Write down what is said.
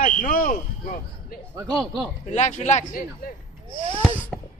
No. Go. Go, go. Relax, relax.